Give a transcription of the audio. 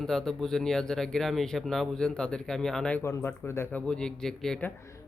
তারা তো বুঝেনি, আর যারা গ্রামে হিসাব না বুঝেন তাদেরকে আমি আনায় কনভার্ট করে দেখাবো যে এক্স্যাক্টলি এটা।